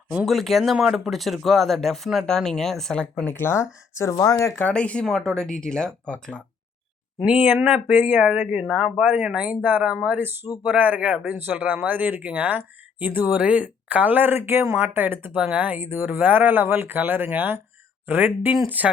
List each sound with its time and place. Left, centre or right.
0.3 s speech: centre
3.3 s speech: left
4.6 s speech: left
5.0 s speech: centre
6.1 s speech: left
7.3 s speech: right
9.8 s speech: right
10.2 s speech: right
10.6 s speech: right
13.4 s speech: right
15.3 s speech: right